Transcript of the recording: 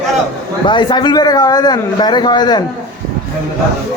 ভাই সাইফুল বাইরে খাওয়াই দেন, বাইরে খাওয়াই দেন।